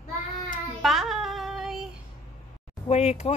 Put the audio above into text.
Bye. Bye. Where you going?